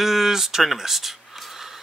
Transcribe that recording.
Turn to Mist.